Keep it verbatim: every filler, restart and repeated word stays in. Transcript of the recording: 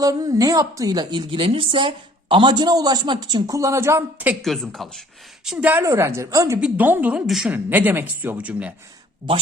Ne yaptığıyla ilgilenirse amacına ulaşmak için kullanacağım tek gözüm kalır. Şimdi değerli öğrencilerim, önce bir dondurun, düşünün. Ne demek istiyor bu cümle?